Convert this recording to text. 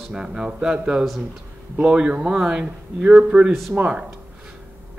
Snap. Now, if that doesn't blow your mind, you're pretty smart.